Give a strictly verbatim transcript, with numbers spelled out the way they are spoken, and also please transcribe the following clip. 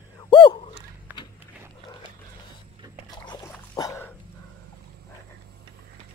Woo!